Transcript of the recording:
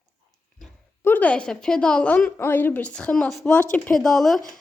Burada isə pedalın ayrı bir sxeması var ki, pedalı.